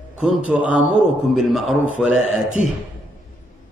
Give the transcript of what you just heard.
Kuntu aamurukum bilmacruuf walaa aatiih.